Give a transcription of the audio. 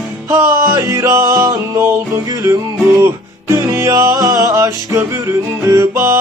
Hayran oldu gülüm bu dünya aşka büründü.